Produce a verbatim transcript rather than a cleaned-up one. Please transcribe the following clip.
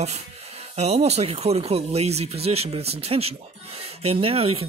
Uh, almost like a quote-unquote lazy position, but it's intentional. And now you can